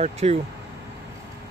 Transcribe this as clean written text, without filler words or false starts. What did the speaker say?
Part 2.